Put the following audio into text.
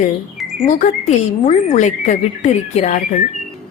முகத்தில் முள் முளைக்க விட்டிருக்கிறார்கள்.